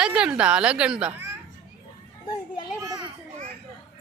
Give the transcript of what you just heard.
அழகண்டா அழகண்டா. இது எல்லை கூட.